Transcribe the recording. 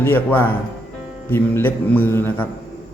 เรียกว่า พิมพ์เล็บมือนะครับ